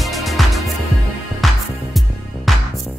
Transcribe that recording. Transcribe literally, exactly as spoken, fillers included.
(no speech)